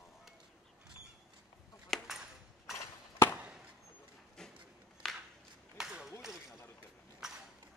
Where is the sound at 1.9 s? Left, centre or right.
Centre.